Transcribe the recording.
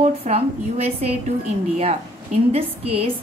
From USA to India. In this case,